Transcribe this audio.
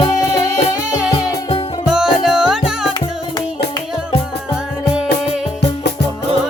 বলো না তুমি আমারে।